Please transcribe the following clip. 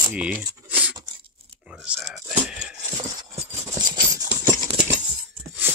What is that?